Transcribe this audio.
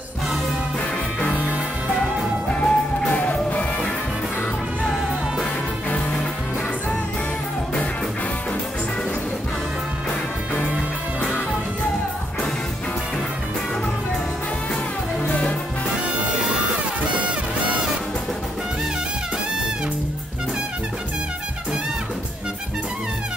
(no speech)